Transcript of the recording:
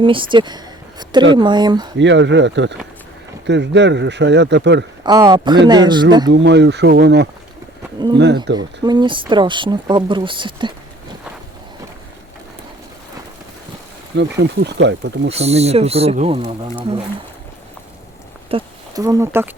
Місці втримаємо. Я ж этот, ти ж держиш, а я тепер А, не держу, пхнеш, да? думаю, що воно Ну, не тут. мені страшно побросити. Ну, в общем, пускай, тому що мені тут Всё, всё. розгон треба набрати. Та воно так.